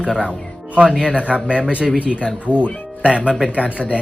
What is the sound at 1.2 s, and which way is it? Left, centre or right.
Speech, right.